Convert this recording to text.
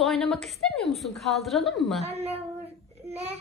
Oynamak istemiyor musun? Kaldıralım mı? Anne ne?